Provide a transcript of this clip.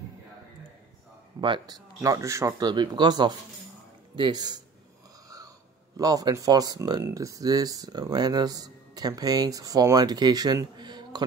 But not just shorter, but because of this. A lot of enforcement, this awareness campaigns, formal education.